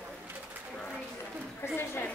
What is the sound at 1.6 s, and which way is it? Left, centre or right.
Speech, left.